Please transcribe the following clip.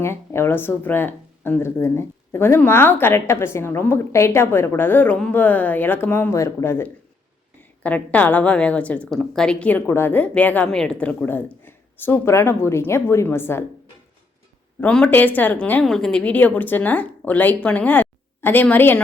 எவ்வளோ சூப்பராக வந்திருக்குதுன்னு. இதுக்கு வந்து மாவு கரெக்டாக பிசையணும். ரொம்ப டைட்டாக போயிடக்கூடாது, ரொம்ப இலக்கமாகவும் போயிடக்கூடாது. கரெக்டாக அளவாக வேக வச்சு எடுத்துக்கணும். கருக்கிடக்கூடாது, வேகாமல் எடுத்துடக்கூடாது. சூப்பரான பூரிங்க, பூரி மசால் ரொம்ப டேஸ்ட்டாக இருக்குங்க. உங்களுக்கு இந்த வீடியோ பிடிச்சதுன்னா ஒரு லைக் பண்ணுங்கள். அதே மாதிரி.